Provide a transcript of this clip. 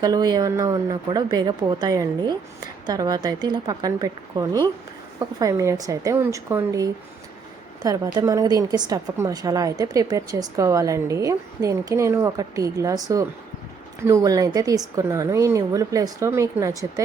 ఏమన్నా ఉన్నా కూడా బేగ పోతాయండి. తర్వాత అయితే ఇలా పక్కన పెట్టుకొని ఒక 5 మినిట్స్ అయితే ఉంచుకోండి. తర్వాత మనకు దీనికి స్టఫ్కి మసాలా అయితే ప్రిపేర్ చేసుకోవాలండి. దీనికి నేను ఒక టీ గ్లాసు నువ్వులను అయితే తీసుకున్నాను. ఈ నువ్వుల ప్లేస్లో మీకు నచ్చితే